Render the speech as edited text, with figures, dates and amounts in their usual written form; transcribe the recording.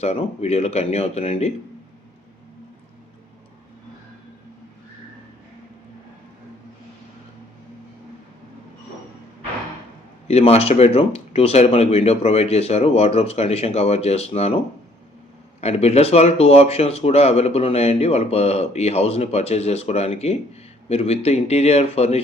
వీడియోలో కంటిన్యూ అవుతుందండి. ఇది master bedroom. Two side మనకు విండో ప్రొవైడ్ చేశారు. Wardrobes condition cover చేస్తున్నాను. అండ్ బిల్డర్స్ వాళ్ళు టూ ఆప్షన్స్ కూడా అవైలబుల్ ఉన్నాయండి వాళ్ళు ఈ హౌస్ని పర్చేస్ చేసుకోవడానికి. మీరు with interior furniture.